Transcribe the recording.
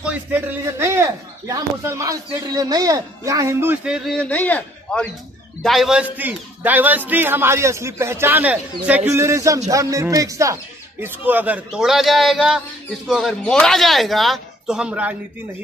कोई state religion नहीं है, यहाँ मुसलमान स्टेट रिलीजन नहीं है, यहाँ हिंदू स्टेट रिलीजन नहीं है। और डाइवर्सिटी हमारी असली पहचान है। सेक्युलरिज्म, धर्मनिरपेक्षता, इसको अगर तोड़ा जाएगा, इसको अगर मोड़ा जाएगा तो हम राजनीति नहीं।